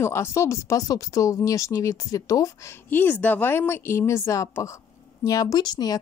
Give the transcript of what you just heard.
Особо способствовал внешний вид цветов и издаваемый ими запах. Необычный.